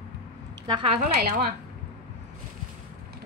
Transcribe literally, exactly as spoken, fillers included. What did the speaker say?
ราคาเท่าไหร่แล้วอ่ะ